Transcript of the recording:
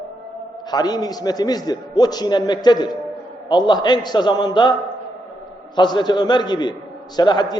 Harim-i ismetimizdir. O çiğnenmektedir. Allah en kısa zamanda Hazreti Ömer gibi, Selahaddin